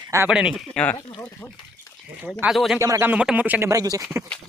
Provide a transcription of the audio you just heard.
આ પડે નહીં. હા. આ જોવો, જેમ કે અમારા ગામનું મોટું મોટું શેકડેમ ભરાઈ ગયું છે.